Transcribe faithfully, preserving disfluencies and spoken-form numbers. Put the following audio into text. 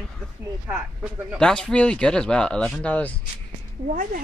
The small pack because I'm not. That's really good as well. Eleven dollars. Why the